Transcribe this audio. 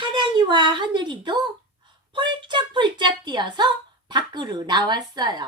하랑이와 하늘이도 폴짝폴짝 뛰어서 밖으로 나왔어요.